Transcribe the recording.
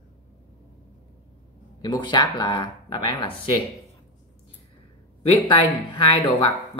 Thì bút sáp là đáp án là C. Viết tên hai đồ vật.